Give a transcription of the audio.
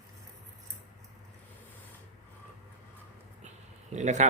นี่นะครับ